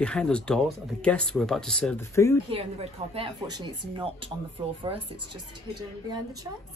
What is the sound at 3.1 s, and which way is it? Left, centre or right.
Speech, centre.